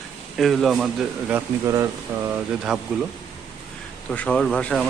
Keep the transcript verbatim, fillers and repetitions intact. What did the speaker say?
এই হলো আমাদের গাঁথনি করার যে ধাপগুলো। তো সহজ ভাষায়।